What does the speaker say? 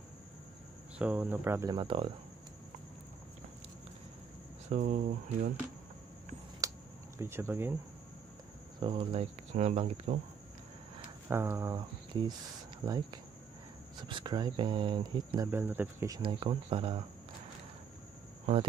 So, no problem at all. So, yun. Good job again. So, like nabanggit ko, please like, subscribe, and hit the bell notification icon para.